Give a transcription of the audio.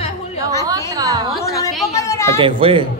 La otra, ¿A qué fue?